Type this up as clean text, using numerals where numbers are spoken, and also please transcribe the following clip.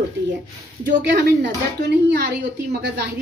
होती है, जो कि हमें नज़र तो नहीं आ रही होती, मगर ज़ाहिर।